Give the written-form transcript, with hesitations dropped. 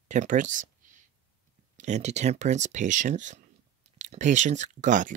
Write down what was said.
Temperance, and to temperance, patience, patience, godliness.